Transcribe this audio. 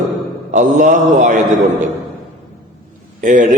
അള്ളാഹു ആയതുകൊണ്ട്. 7.